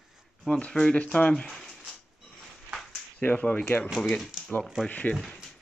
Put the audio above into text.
Once through this time. See how far we get before we get blocked by shit.